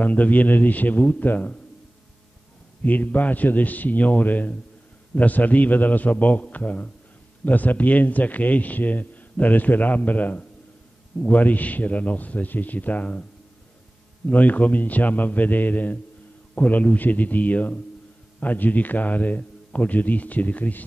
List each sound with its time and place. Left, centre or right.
0.0 s a man's voice: left
2.8 s a man's voice: left
14.2 s a man's voice: left